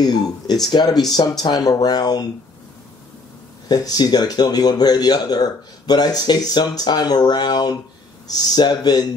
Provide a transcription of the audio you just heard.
It's got to be sometime around. She's gonna kill me one way or the other, but I'd say sometime around 7.